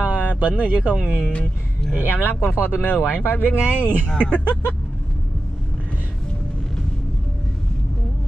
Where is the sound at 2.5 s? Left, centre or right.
Left.